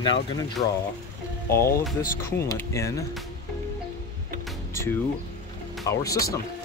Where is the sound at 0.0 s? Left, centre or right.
Centre.